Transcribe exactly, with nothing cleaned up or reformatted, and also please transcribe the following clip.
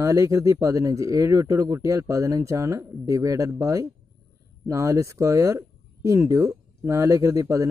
നാല് കൃതി പതിനഞ്ച്, ഏഴ് എട്ടോട് കൂട്ടിയാൽ പതിനഞ്ചാണ്, ഡിവൈഡഡ് ബൈ നാല് സ്ക്വയർ ഇൻറ്റു നാല് കൃതി പതിനഞ്ച്.